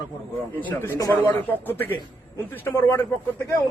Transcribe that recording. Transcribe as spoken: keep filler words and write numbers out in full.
উনত্রিশ নম্বর ওয়ার্ডের পক্ষ থেকে, উনত্রিশ নম্বর ওয়ার্ডের পক্ষ থেকে।